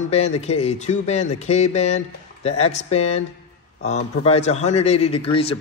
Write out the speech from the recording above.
Band, the KA2 band, the K band, the X band, provides 180 degrees of